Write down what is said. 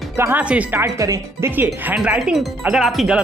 कहां से स्टार्ट करें। देखिए, हैंडराइटिंग अगर आपकी गलत